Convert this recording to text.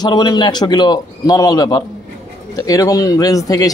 সর্বনিম্ন 100 kilo normal ব্যাপার, তো এরকম রেঞ্জ থেকে।